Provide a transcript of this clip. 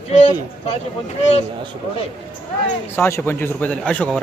625 रुपये झाले. अशोका.